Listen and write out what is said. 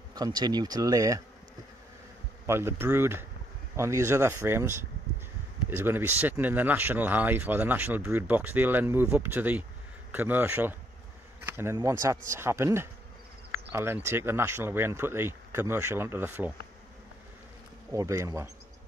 Continue to lay while the brood on these other frames is going to be sitting in the national hive or the national brood box. They'll then move up to the commercial, and then once that's happened, I'll then take the national away and put the commercial onto the floor. All being well.